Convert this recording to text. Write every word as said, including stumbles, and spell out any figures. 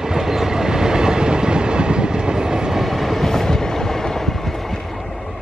(no speech)